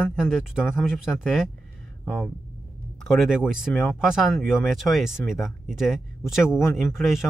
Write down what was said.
현재 주당 30센트에 거래되고 있으며 파산 위험에 처해 있습니다. 이제 우체국은 인플레이션.